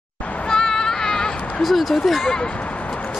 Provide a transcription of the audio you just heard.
그래서 저도.